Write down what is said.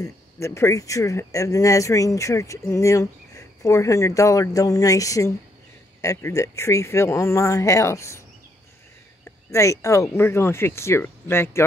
The preacher of the Nazarene Church and them $400 donation after that tree fell on my house. They, oh, we're going to fix your backyard.